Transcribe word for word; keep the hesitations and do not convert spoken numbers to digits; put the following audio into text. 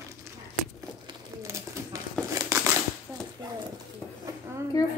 Careful.